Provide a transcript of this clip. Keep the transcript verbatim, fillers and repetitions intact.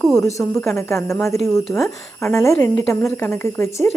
ஒரு சொம்பு கணக்கு அந்த மாதிரி ஊற்றுவேன். அதனால் ரெண்டு டம்ளர் கணக்குக்கு வச்சு.